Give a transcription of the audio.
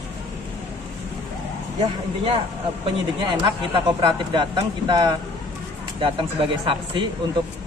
Ya intinya penyidiknya enak, kita kooperatif datang, kita datang sebagai saksi untuk.